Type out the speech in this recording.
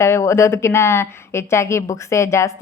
ಓದೋದಕ್ಕಿಂತ ಹೆಚ್ಚಾಗಿ ಬುಕ್ಸೇ ಜಾಸ್ತಿ.